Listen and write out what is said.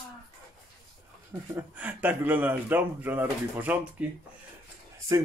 Tak wygląda nasz dom, żona robi porządki. Syn.